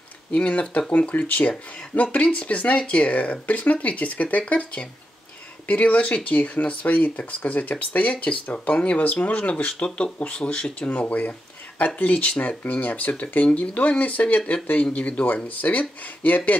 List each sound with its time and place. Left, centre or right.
0.3 s speech: left